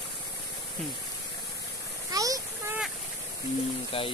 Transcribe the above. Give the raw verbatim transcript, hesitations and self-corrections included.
Hmm. Kai mana? Hmm, kai.